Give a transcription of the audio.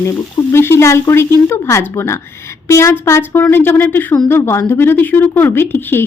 নেব। খুব বেশি লাল করে কিন্তু ভাজবো না। পেঁয়াজ পাঁচফোড়নের যখন একটা সুন্দর গন্ধ বেরোতে শুরু করবে, ঠিক সেই